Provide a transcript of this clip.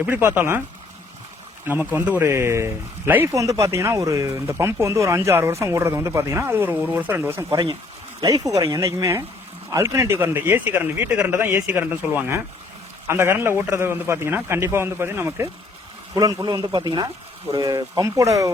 எப்படி பார்த்தாலும் நமக்கு வந்து ஒரு லைஃப் வந்து பார்த்தீங்கன்னா ஒரு இந்த பம்ப் வந்து ஒரு 5-6 வருஷம் ஓடுறது வந்து பார்த்தீங்கன்னா அது ஒரு வருஷம் 2 வருஷம் குறையும், லைஃப் குறையும். என்றைக்குமே alternative current, AC current, வீட்டு கரண்ட் தான் ஏசி கரண்ட்னு சொல்லுவாங்க. அந்த கரண்டில் ஓட்டுறது வந்து பார்த்தீங்கன்னா கண்டிப்பாக வந்து பார்த்தீங்கன்னா நமக்கு full and full வந்து பார்த்தீங்கன்னா ஒரு பம்போட.